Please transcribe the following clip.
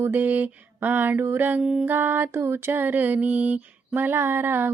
दे पांडुरंगा तू चरणी मला राहू.